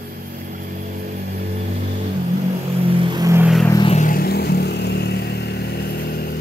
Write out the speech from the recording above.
(no speech)